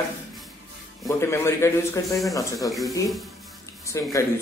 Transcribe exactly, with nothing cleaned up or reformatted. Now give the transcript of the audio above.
ଗୋଟେ memory card use କରିପାରିବେ, ନଚେତ ଦୁଇଟି sim card use.